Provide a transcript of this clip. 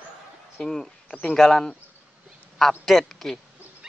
Sing ketinggalan update ki.